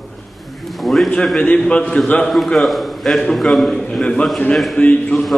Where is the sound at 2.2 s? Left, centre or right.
Centre.